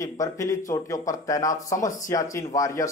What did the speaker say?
बर्फीली चोटियों पर तैनात समस्त सियाचिन वॉरियर्स।